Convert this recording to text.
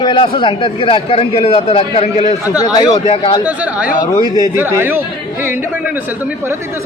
वेळेला असं सांगतात की राजकारण केलं जातं, राजकारण केलं. सुप्रियाताई होत्या काल, आता जर आयोग रोहित आहे तिथे. जर आयोग हे इंडिपेंडंट असेल तर मी परत एकदा.